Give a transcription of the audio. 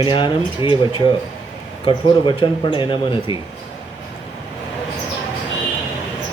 જ્ઞાનમ એવ ચ, કઠોર વચન પણ એનામાં નથી.